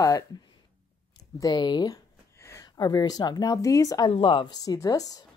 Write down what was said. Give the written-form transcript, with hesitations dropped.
But they are very snug. Now these I love. See this?